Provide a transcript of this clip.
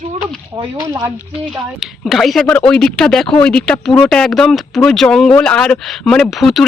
প্রচুর ভয়ও লাগছে গাইস। একবার ওই দিকটা দেখো, ওই দিকটা পুরোটা একদম পুরো জঙ্গল আর মানে ভুতুড়ে।